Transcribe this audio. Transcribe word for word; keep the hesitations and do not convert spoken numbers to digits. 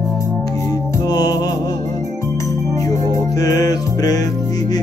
Quizá yo desprecié.